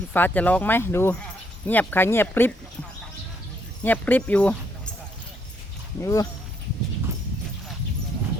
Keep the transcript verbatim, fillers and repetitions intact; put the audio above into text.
พี่ฟ้าจะลองไหมดู เงียบค่ะเงียบกริบ เงียบกริบอยู่ อยู่